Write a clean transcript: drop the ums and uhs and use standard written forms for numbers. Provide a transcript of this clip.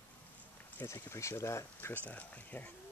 Gonna take a picture of that, Krista, right here.